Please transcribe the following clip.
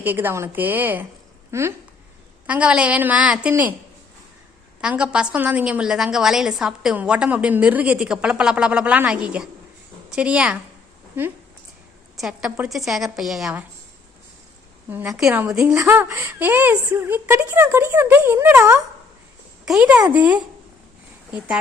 கேக்குதா உனக்கு? ம், தங்க வலைய வேணுமா? தின்னு. தங்க பஸ்பம் தான் திங்க முடியல. தங்க வலையில சாப்பிட்டு உடம்பு அப்படியே மெருகேத்திக்க, பல பல பல பல பலான்னு ஆக்கிக்க, சரியா? ம், சட்டை பிடிச்ச சேகர் பையன் அவன். நக்கிறான் பார்த்தீங்களா? ஏ, கடிக்கிறான் கடிக்கிறான். டேய், என்னடா கைடா அது? நீ.